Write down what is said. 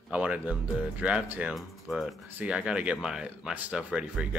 I wanted them to draft him, but see, I got to get my stuff ready for you guys.